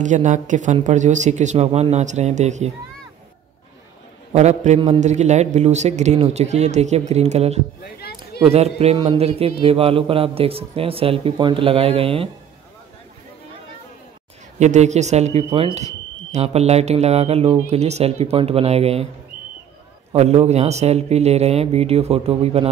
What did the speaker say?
कालिया नाग के फन पर जो श्री कृष्ण भगवान नाच रहे हैं, देखिए। और अब प्रेम मंदिर की लाइट ब्लू से ग्रीन हो चुकी है, देखिए अब ग्रीन कलर। उधर प्रेम मंदिर के दीवारों पर आप देख सकते हैं सेल्फी पॉइंट लगाए गए हैं। ये देखिए सेल्फी पॉइंट, यहाँ पर लाइटिंग लगाकर लोगों के लिए सेल्फी पॉइंट बनाए गए हैं और लोग यहाँ सेल्फी ले रहे हैं, वीडियो फोटो भी बना।